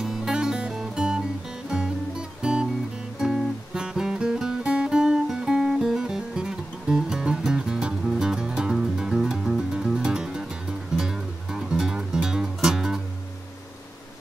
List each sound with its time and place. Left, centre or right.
0.0 s music: centre